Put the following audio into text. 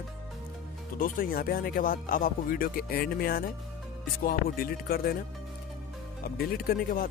तो दोस्तों यहाँ पे आने के बाद अब आपको वीडियो के एंड में आना है, इसको आपको डिलीट कर देना। अब डिलीट करने के बाद।